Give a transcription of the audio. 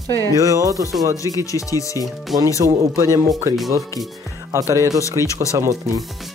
To je. Jo, to jsou hadříky čistící. Oni jsou úplně mokrý, vlhký. A tady je to sklíčko samotný.